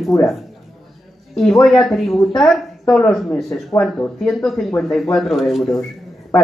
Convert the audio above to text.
Cura. Y voy a tributar todos los meses. ¿Cuánto? 154 euros.